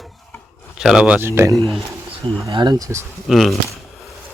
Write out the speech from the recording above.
చాలా బాగా సెట్ అయింది. యాడని చేస్తుంది.